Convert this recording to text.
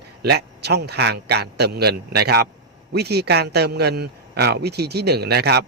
และช่องทางการเติมเงินนะครับ วิธีการเติมเงินวิธีที่1นะครับ